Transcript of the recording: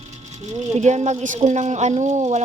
Pwede yan mag-school ng ano, wala.